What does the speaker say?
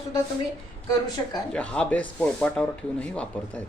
सुद्धा तुम्ही करू शकाल. म्हणजे हा बेस पोळपाटावर ठेवूनही वापरता येतो.